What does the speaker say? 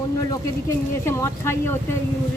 অন্য লোকেদিকে নিয়ে এসে মদ খাইয়ে ওতে।